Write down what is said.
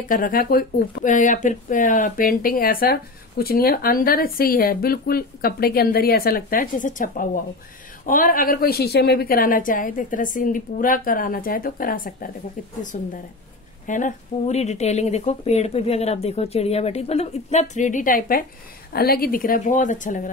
कर रखा है, कोई ऊपर या फिर पेंटिंग ऐसा कुछ नहीं है, अंदर से ही है, बिल्कुल कपड़े के अंदर ही ऐसा लगता है जैसे छपा हुआ हो। और अगर कोई शीशे में भी कराना चाहे तो एक तरह से हिंदी पूरा कराना चाहे तो करा सकता है। देखो कितनी सुंदर है, है ना, पूरी डिटेलिंग देखो। पेड़ पे भी अगर आप देखो चिड़िया बैठी, मतलब इतना 3D type है, अलग ही दिख रहा है, बहुत अच्छा लग रहा है।